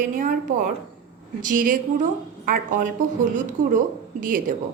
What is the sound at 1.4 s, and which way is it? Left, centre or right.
A woman's voice, right.